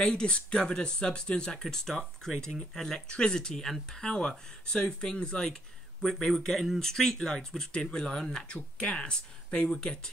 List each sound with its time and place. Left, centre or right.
0.0 s speech: centre
1.6 s speech: centre